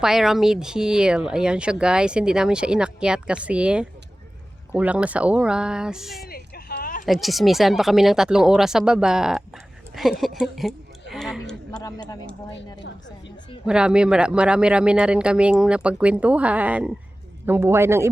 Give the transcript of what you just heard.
Pyramid Hill. Ayan siya, guys. Hindi namin siya inakyat kasi kulang na sa oras. Nagchismisan pa kami ng 3 oras sa baba. Marami-raming buhay na rin sa Marami-rami na rin kaming napagkwentuhan ng buhay ng iba.